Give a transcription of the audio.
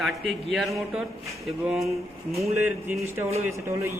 4টে gear motor এবং মূলের জিনিসটা হলো সেটা হলো।